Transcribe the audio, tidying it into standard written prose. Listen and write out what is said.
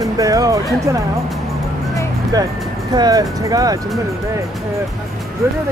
근데요, 괜찮아요? 네, 제가 질문인데,